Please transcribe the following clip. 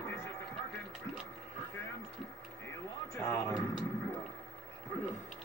Got him.